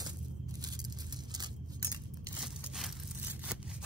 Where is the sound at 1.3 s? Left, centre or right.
Centre.